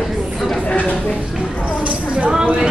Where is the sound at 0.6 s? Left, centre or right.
Left.